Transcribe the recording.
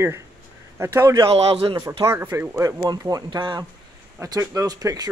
Here. I told y'all I was into photography at one point in time. I took those pictures.